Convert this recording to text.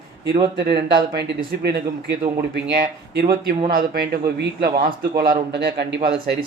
22வது point டிசிப்ளினுக்கு முக்கியத்துவம் கொடுப்பீங்க. 23வது point உங்கள் வீட்டில் வாஸ்து கோளாறு உண்டுங்க, கண்டிப்பாக அதை சரி.